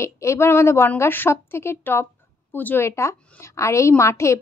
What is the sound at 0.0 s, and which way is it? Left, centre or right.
A woman's voice, left.